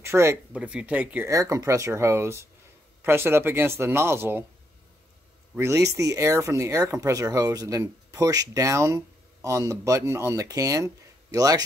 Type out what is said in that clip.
Trick, but if you take your air compressor hose, press it up against the nozzle, release the air from the air compressor hose, and then push down on the button on the can, you'll actually